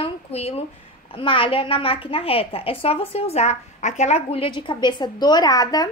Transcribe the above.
Tranquilo, malha na máquina reta. É só você usar aquela agulha de cabeça dourada.